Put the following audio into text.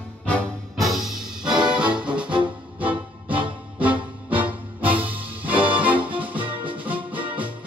(no speech)